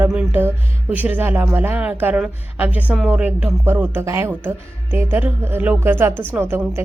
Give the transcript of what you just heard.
मिनटं उशीर झाला आम्हाला, कारण आमच्यासमोर एक डंपर होतं, काय होतं ते, तर लवकर जातच नव्हतं. मग.